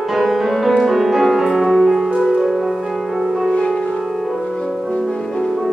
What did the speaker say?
(no speech)